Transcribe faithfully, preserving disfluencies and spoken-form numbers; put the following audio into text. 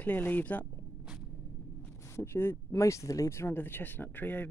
Clear leaves up. Actually, most of the leaves are under the chestnut tree over.